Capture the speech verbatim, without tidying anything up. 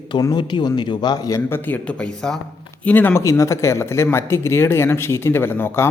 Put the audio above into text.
തൊണ്ണൂറ്റി ഒന്ന് രൂപ എൺപത്തിയെട്ട് പൈസ. ഇനി നമുക്ക് ഇന്നത്തെ കേരളത്തിലെ മറ്റ് ഗ്രേഡ് ഇനം ഷീറ്റിന്റെ വില നോക്കാം.